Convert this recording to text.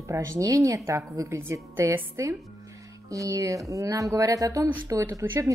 Упражнения, так выглядят тесты. И нам говорят о том, что этот учебник